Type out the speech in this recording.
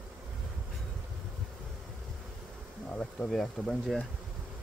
No ale kto wie, jak to będzie.